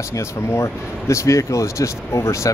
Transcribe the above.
Asking us for more. This vehicle is just over